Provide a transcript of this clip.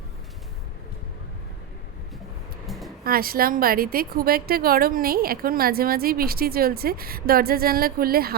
আসলাম বাড়িতে, খুব একটা গরম নেই এখন, মাঝে মাঝেই বৃষ্টি চলছে। দরজা জানলা খুললে।